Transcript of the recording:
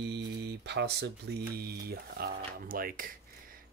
Possibly like.